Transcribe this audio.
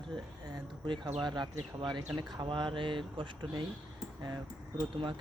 দুপুরে খাবার, রাত্রে খাবার, এখানে খাবারের কষ্ট নেই। পুরো তোমাকে।